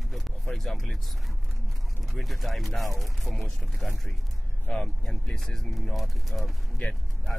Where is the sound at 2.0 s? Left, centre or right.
Centre.